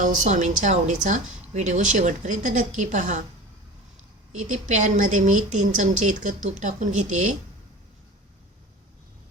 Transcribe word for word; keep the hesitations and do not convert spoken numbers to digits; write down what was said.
स्वामींच्या आवडीचा व्हिडिओ शेवटपर्यंत नक्की पहा. इथे पॅनमध्ये मी तीन चमचे इतकं तूप टाकून घेते.